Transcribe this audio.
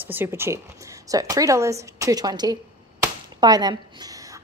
For super cheap. So $3, $2.20. Buy them.